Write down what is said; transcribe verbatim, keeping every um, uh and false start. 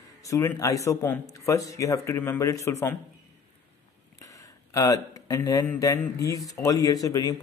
Student, ISOPOM, first you have to remember its full form, uh, and then, then these all years are very important.